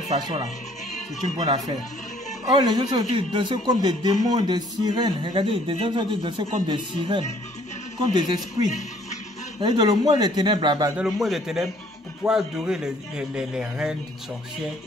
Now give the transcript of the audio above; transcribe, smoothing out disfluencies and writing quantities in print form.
Façon-là, c'est une bonne affaire. Oh, les gens sont en train de danser comme des démons, des sirènes. Regardez, des gens sont en train de danser comme des sirènes, comme des esprits. Et dans le monde des ténèbres là-bas, dans le monde des ténèbres, pour pouvoir adorer les reines, les sorcières.